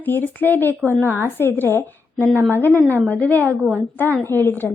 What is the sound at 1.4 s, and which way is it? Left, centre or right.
A woman's voice, left.